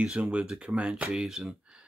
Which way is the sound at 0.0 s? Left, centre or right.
Centre.